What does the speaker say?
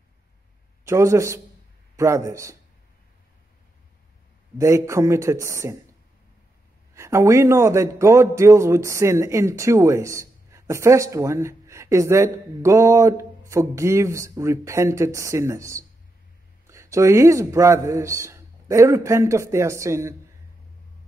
Joseph's brothers, they committed sin. And we know that God deals with sin in two ways. The first one is that God forgives repented sinners. So his brothers, they repent of their sin.